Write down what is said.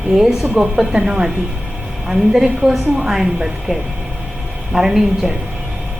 యేసు గొప్పతనం అది. అందరి కోసం ఆయన బతికాడు, మరణించాడు.